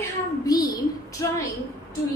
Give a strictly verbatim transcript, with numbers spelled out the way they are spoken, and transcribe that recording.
Have been trying to.